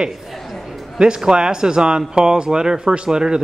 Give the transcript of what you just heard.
This class is on Paul's letter, first letter to the